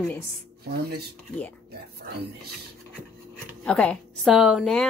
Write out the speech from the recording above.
Firmness? Yeah. That firmness. Okay, so now.